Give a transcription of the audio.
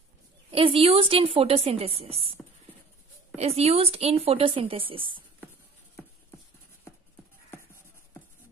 Is used in photosynthesis. Is used in photosynthesis.